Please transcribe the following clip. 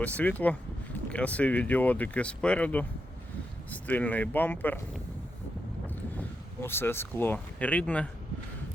Світло, красиві діодики спереду, стильний бампер, усе скло рідне.